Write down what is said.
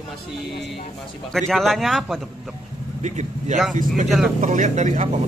Masih Gejalanya apa, Dok? Dikit. Ya, Yang gejala itu terlihat dari apa?